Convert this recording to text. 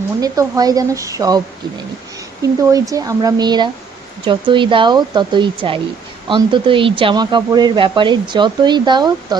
মনে তো হয় যেন সব কিনে নিই, কিন্তু ওই যে আমরা মেয়েরা যতই দাও ততই চাই, অন্তত এই জামা কাপড়ের ব্যাপারে যতই দাও।